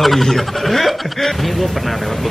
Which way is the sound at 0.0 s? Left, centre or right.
Centre.